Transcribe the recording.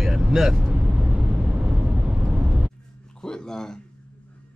Or nothing. Quit lying.